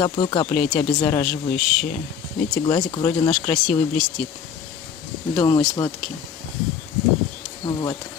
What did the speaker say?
Капаю капли эти обеззараживающие. Видите, глазик вроде наш красивый блестит. Дом мой сладкий. Вот.